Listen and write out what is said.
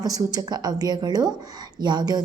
ಸೂಚಕ ಅವ್ಯಯಗಳು ಯಾವ್ದ್ಯಾವ್ದು?